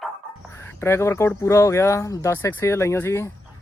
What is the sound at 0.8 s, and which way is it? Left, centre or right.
Speech, centre.